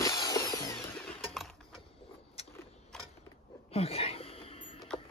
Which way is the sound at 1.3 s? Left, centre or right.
Centre.